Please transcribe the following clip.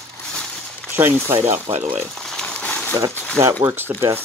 Shiny side out, by the way. That works the best.